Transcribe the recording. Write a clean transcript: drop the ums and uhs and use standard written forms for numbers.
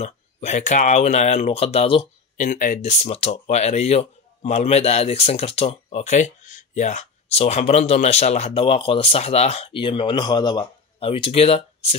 Waxay kaa caawinayaan luuqadaadu in ay dhismato. Waa ereyo maalmeed aa adeegsan karto. Okay, yeah, so waxaan baran doonaa insha Allah dhawaaqooda saxda ah iyo micnahoodaba. Are we together? Si.